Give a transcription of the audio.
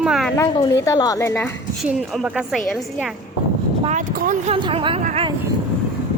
มานั่งตรงนี้ตลอดเลยนะ ชินโอมากาเสะอะไรสักอย่าง ไปทุกคนข้ามทางม้าลาย